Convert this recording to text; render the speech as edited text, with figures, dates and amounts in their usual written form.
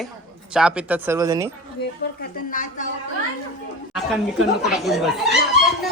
चहा पितात सर्वजणी. आकन बिकन नको टाकून बस.